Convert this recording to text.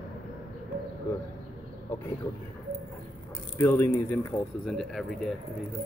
Good. Okay, go get it. Building these impulses into everyday activities.